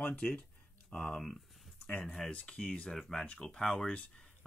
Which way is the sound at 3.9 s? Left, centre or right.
Left.